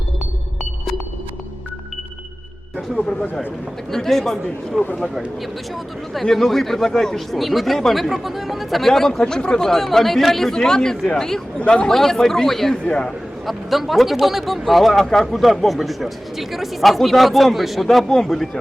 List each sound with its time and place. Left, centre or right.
3.9 s speech: centre
6.2 s a man's voice: centre
11.9 s speech: centre
12.7 s a man's voice: centre
13.5 s speech: centre